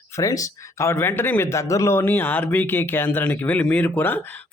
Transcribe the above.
Friends. కాబట్టి వెంటనే మీ దగ్గరలోని ఆర్బీకే కేంద్రానికి వెళ్ళి మీరు కూడా.